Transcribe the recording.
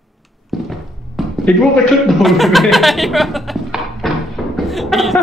He brought the clipboard with him. He's